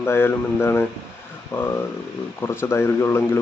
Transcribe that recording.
എന്തായാലും എന്താണ്, കുറച്ച് ദൈർഘ്യമുള്ളെങ്കിലും.